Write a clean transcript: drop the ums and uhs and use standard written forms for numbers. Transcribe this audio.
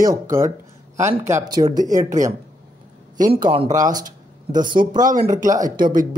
Occurred and captured the atrium. In contrast, the supraventricular ectopic